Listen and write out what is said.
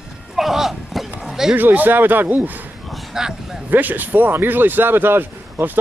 Usually Sabotage, oof, vicious forearm. Usually Sabotage will start.